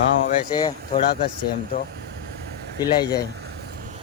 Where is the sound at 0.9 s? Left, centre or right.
Left.